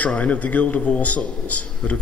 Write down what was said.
Shrine of the Guild of All Souls at a